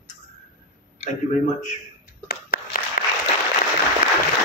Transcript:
Thank you very much.